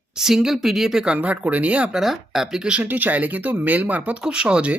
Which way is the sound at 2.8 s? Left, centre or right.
Right.